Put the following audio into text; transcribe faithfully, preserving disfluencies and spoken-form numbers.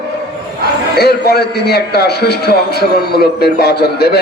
এরপরে তিনি একটা সুষ্ঠু অংশগ্রহণমূলক নির্বাচন দেবেন।